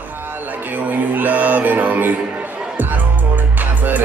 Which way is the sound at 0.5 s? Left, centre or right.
Right.